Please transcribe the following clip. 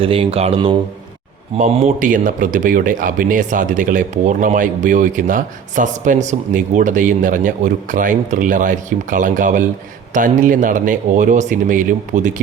സാധ്യതയും കാണുന്നു. മമ്മൂട്ടി എന്ന പ്രതിഭയുടെ അഭിനയ സാധ്യതകളെ പൂർണ്ണമായി ഉപയോഗിക്കുന്ന സസ്പെൻസും നിഗൂഢതയും നിറഞ്ഞ ഒരു ക്രൈം ത്രില്ലറായിരിക്കും കളങ്കാവൽ. തന്നിലെ നടനെ ഓരോ സിനിമയിലും പുതുക്കി.